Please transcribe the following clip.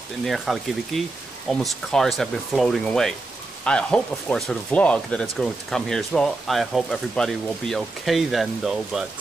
Near Chalkidiki, almost cars have been floating away. I hope, of course, for the vlog that it's going to come here as well. I hope everybody will be okay then, though, but...